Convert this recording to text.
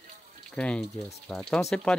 Crê em Deus, Pai. Então você pode.